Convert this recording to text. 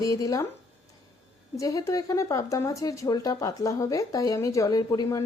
দিয়ে দিলাম। যেহেতু এখানে পাবদা মাছের ঝোলটা পাতলা হবে, তাই আমি জলের পরিমাণ।